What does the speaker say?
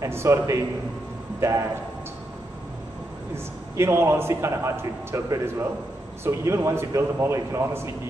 And the sort of thing that is, in all honesty, kind of hard to interpret as well. So even once you build a model, it can honestly be